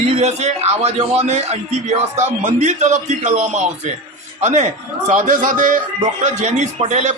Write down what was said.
રહેશે. આવવા જવાને અહીંથી વ્યવસ્થા મંદિર તરફથી કરવામાં આવશે અને સાથે સાથે ડૉક્ટર જેનિસ પટેલે.